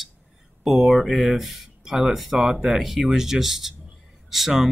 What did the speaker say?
or if Pilate thought that he was just some